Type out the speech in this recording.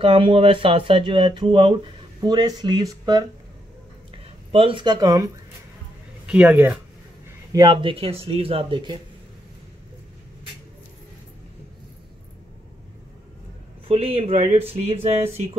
काम हुआ है, साथ साथ जो है थ्रू आउट पूरे स्लीव्स पर पर्ल्स का काम किया गया। ये आप देखें, स्लीव्स आप देखें, fully embroidered sleeves हैं, सीक्वेंस।